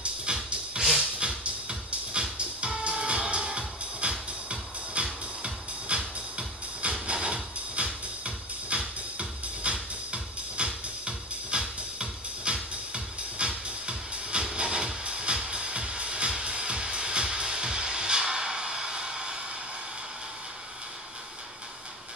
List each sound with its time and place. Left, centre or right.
0.3 s music: right
0.9 s a sound: right
1.4 s music: right